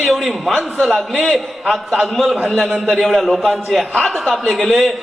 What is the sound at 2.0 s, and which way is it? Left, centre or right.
A man's voice, centre.